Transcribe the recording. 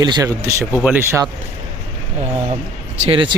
ইলিশার উদ্দেশ্যে পূবালী 7 ছেড়েছি।